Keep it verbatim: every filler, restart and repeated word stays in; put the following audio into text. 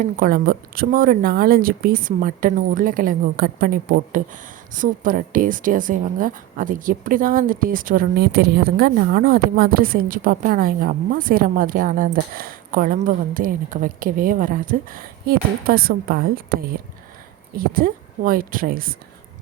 குழம்பு சும்மா ஒரு நாலஞ்சு பீஸ் மட்டனும் உருளைக்கிழங்கும் கட் பண்ணி போட்டு சூப்பராக டேஸ்டியாக செய்வாங்க. அது எப்படி தான் அந்த டேஸ்ட் வரும்னே தெரியாதுங்க. நானும் அதே மாதிரி செஞ்சு பார்ப்பேன். ஆனால் எங்கள் அம்மா செய்கிற மாதிரி ஆனால் அந்த குழம்பு வந்து எனக்கு வைக்கவே வராது. இது பசும்பால் தயிர், இது ஒயிட் ரைஸ்.